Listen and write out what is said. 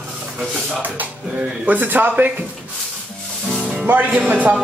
What's the topic? What's the topic? Marty, give him a topic.